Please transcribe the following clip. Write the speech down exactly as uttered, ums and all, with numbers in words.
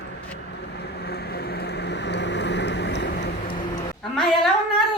అమ్మా, ఎలా ఉన్నారు?